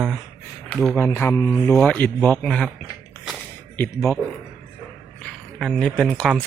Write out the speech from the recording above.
ดูการทำรั้วอิฐบล็อกนะครับ อิฐบล็อก อันนี้เป็นความ